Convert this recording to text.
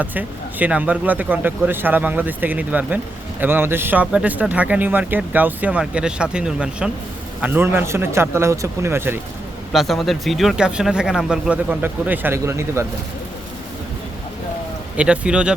আছে, সেই নাম্বারগুলোতে কন্ট্যাক্ট করে সারা বাংলাদেশ থেকে নিতে পারবেন। এবং আমাদের শপ অ্যাড্রেসটা ঢাকা নিউ মার্কেট, গাউসিয়া মার্কেটের সাথেই নূর ম্যানশন, আর নূর ম্যানশনের চারতলা হচ্ছে পূর্ণিমা শাড়ি। প্লাস আমাদের ভিডিওর ক্যাপশনে থাকা নাম্বারগুলোতে কন্ট্যাক্ট করে এই শাড়িগুলো নিতে পারবেন। এটা ফিরোজা।